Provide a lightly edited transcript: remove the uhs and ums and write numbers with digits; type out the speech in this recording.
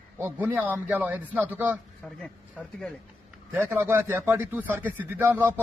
हो गुन्यांव आमगेलो हें दिसना तुका? सारकें सारकें गेलें. तेका लागून ते पाटी तूं सारकें सिद्धिदान रावपा.